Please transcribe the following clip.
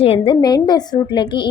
ചെയ്യുന്നത് main bus റൂട്ടിലേക്ക്.